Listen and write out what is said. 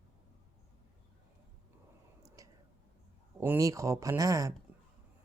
องค์นี้ขอ1,500